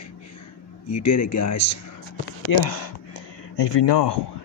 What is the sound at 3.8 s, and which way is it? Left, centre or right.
Speech, left.